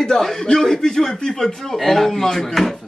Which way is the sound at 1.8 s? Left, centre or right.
Centre.